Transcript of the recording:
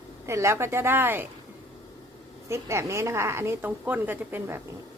เสร็จแล้วก็จะได้ ซิปแบบนี้นะคะ อันนี้ตรงก้นก็จะเป็นแบบนี้